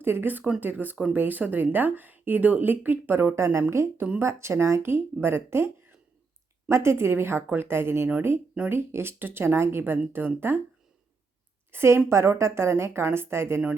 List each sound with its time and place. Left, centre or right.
0.0 s a woman's voice: right
11.7 s a woman's voice: right